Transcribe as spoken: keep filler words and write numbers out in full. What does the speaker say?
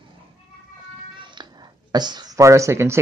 As far as I can say.